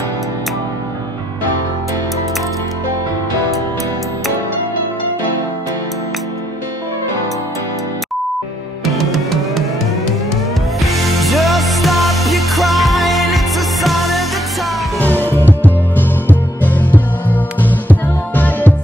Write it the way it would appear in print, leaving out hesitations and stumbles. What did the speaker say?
Just stop your crying, it's a sign of the times.